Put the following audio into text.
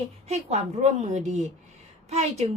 ให้ความร่วมมือดี ไพ่จึง